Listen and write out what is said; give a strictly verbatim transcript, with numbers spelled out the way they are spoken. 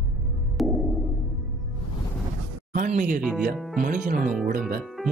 ஆன்மீக ரீதியா மனுஷனோட உடம்ப.